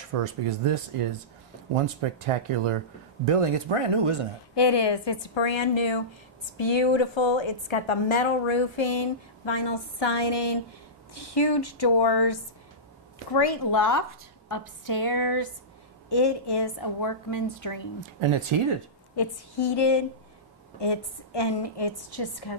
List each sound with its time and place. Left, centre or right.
0.1 s speech: right
4.6 s a woman's voice: left
18.2 s speech: right
19.1 s a woman's voice: left